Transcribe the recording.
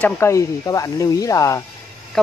Trăm cây thì các bạn lưu ý là các.